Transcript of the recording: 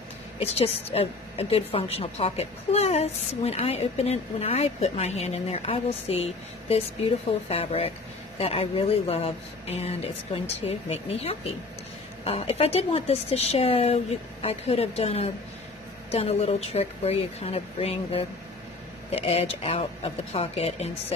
It's just a good functional pocket. Plus, when I open it, when I put my hand in there, I will see this beautiful fabric that I really love, and it's going to make me happy. If I did want this to show, I could have done a little trick where you kind of bring the edge out of the pocket, and so